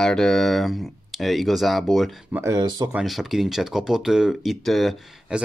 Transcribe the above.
Igazából szokványosabb kilincset kapott. Itt.